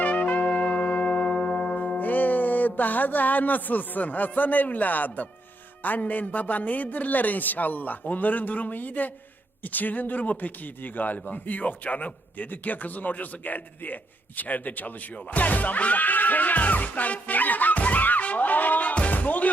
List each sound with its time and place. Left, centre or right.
0.0 s brass instrument: left
5.8 s a man's voice: left